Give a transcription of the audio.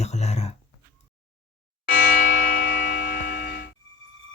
Clara.